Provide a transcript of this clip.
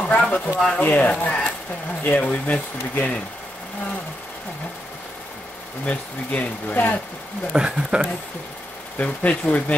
Rob was a lot older than that. Yeah, we missed the beginning. Oh, We missed the beginning, Joanne. That's the The picture we